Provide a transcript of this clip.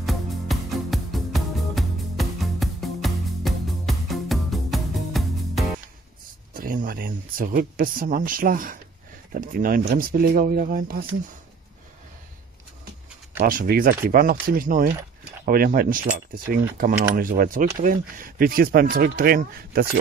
Jetzt drehen wir den zurück bis zum Anschlag, damit die neuen Bremsbeläge auch wieder reinpassen. War schon, wie gesagt, die waren noch ziemlich neu, aber die haben halt einen Schlag. Deswegen kann man auch nicht so weit zurückdrehen. Wichtig ist beim Zurückdrehen, dass hier